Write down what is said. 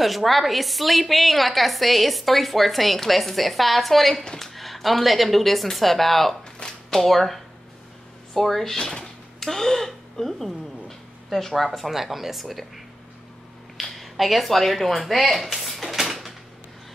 Because Robert is sleeping. Like I said, it's 3:14, classes at 5:20. I'm gonna let them do this until about 4-ish. Ooh, that's Robert, so I'm not gonna mess with it. I guess while they're doing that,